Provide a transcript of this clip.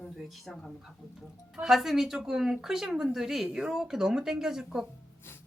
정도의 기장감을 갖고 있고요. 가슴이 조금 크신 분들이 이렇게 너무 당겨질 것.